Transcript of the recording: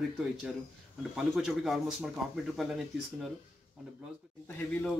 తో ఇచ్చారు. అండ్ పళ్ళుకి వచ్చేప్పటికి ఆల్మోస్ట్ మనకి హాఫ్ మీటర్ పళ్ళు అనేది తీసుకున్నారు. అండ్ బ్లౌజ్ ఇంత హెవీలో.